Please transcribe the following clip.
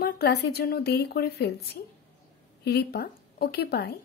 আমার ক্লাসের জন্য দেরি করে ফেলছি। Ripa, okay bye.